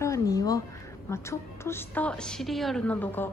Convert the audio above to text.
らには、ちょっとしたシリアルなどが。